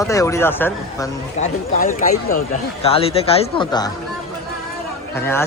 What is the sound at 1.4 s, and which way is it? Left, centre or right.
Speech, left.